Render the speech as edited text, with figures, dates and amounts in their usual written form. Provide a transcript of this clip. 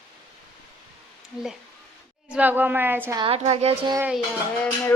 લે, વાગવા મળ્યા છે, 8 વાગ્યા છે. હવે મેં.